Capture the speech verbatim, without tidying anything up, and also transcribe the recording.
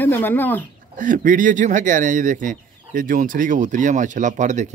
मैं ना वीडियो जी मैं कह रहे हैं, ये देखें, ये जौनसरी कबूतरी है माशाल्लाह, पर देखें।